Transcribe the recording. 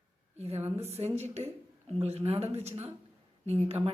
இதை வந்து செஞ்சுட்டு உங்களுக்கு நடந்துச்சுன்னா நீங்கள் கமெண்ட்.